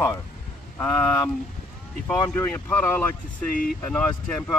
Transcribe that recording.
If I'm doing a putt, I like to see a nice tempo.